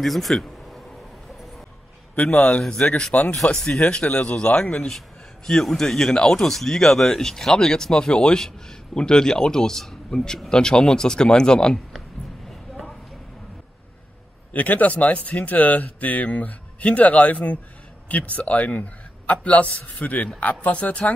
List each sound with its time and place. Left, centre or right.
0.0 s speech: centre
2.1 s speech: left
2.6 s speech: centre
3.1 s speech: left
3.5 s speech: centre
14.5 s a man's voice: left